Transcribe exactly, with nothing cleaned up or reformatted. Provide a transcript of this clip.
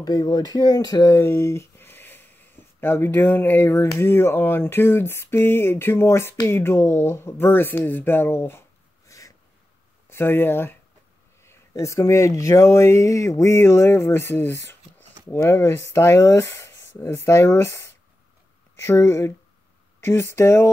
Beyblade here, and today I'll be doing a review on two speed, two more Speed Duel versus battle. So yeah, it's gonna be a Joey Wheeler versus whatever Stylus, Styrus, True, True Style.